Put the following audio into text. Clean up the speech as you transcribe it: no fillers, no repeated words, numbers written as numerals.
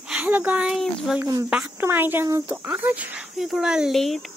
Hello guys, welcome back to my channel. तो आज मैं थोड़ा लेट।